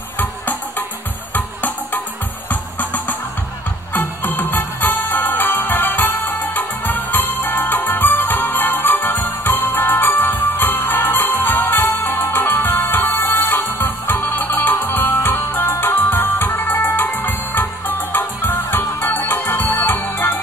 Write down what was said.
(no speech)